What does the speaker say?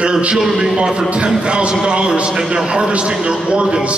There are children being bought for $10,000 and they're harvesting their organs.